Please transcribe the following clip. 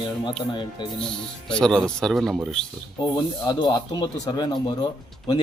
ಎರಡು ಮಾತನ್ನ ಹೇಳ್ತಾ ಇದ್ದೀನಿ, ಮುಗಿಸ್ತಾ. ಸರ್, ಅದು ಸರ್ವೆ ನಂಬರ್ ಎಷ್ಟು ಸರ್? ಒಂದು ಅದು 19 ಸರ್ವೆ ನಂಬರು. ಒಂದು.